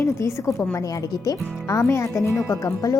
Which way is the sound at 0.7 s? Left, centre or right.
Left.